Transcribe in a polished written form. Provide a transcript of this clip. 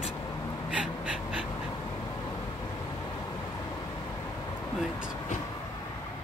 Right.